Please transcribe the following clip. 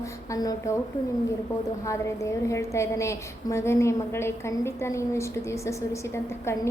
ಅನ್ನೋ ಡೌಟು ನಿಮಗಿರ್ಬೋದು. ಆದರೆ ದೇವರು ಹೇಳ್ತಾ ಇದ್ದಾನೆ, ಮಗನೇ, ಮಗಳೇ, ಖಂಡಿತ ನೀನು ಇಷ್ಟು ದಿವಸ ಸುರಿಸಿದಂಥ ಕಣ್ಣೀರು.